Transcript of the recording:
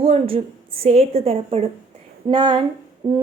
ஒவ்வொன்றும் சேர்த்து தரப்படும். நான்.